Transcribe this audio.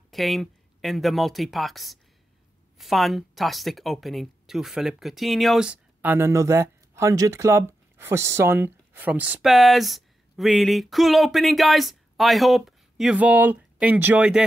came in the multi-packs. Fantastic opening to Philippe Coutinho's and another 100 club for Son from Spurs. Really cool opening, guys. I hope you've all enjoyed it.